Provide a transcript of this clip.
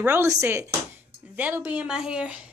Roller set, that'll be in my hair.